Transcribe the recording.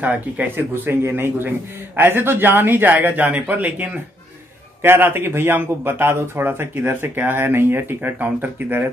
था कि कैसे घुसेंगे नहीं घुसेंगे। ऐसे तो जान ही जाएगा जाने पर, लेकिन कह रहा था कि भैया हमको बता दो थोड़ा सा किधर से क्या है नहीं है, टिकट काउंटर किधर है।